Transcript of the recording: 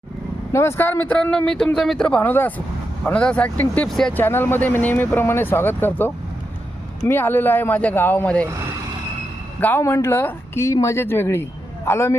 नमस्कार मित्रांनो, मी तुमचा मित्र भानुदास, भानुदास ॲक्टिंग टिप्स या चॅनलमध्ये मी नेहमीप्रमाणे स्वागत करतो. मी आलेलो आहे माझ्या गावामध्ये. गाव म्हटलं की मजेच वेगळी. आलो मी.